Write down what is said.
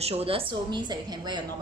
Shoulder, so means that you can wear your normal.